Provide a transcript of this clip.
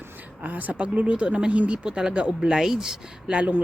Sa pagluluto naman, hindi po talaga obliged, lalong